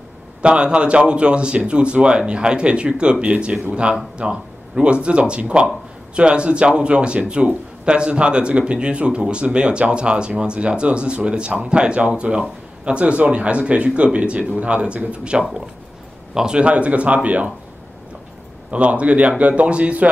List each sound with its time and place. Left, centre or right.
0.4 s speech: right
18.7 s speech: right